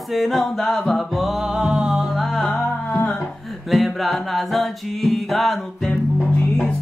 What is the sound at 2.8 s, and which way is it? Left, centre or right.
Music, left.